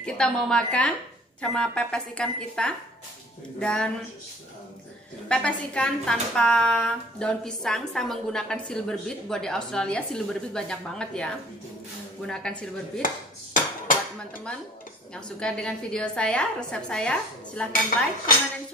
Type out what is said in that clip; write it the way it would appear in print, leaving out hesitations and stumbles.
Kita mau makan sama pepes ikan kita. Dan pepes ikan tanpa daun pisang, saya menggunakan silver beet. Buat di Australia silver beet banyak banget ya. Gunakan silver beet. Buat teman-teman yang suka dengan video saya, resep saya, silahkan like, comment, and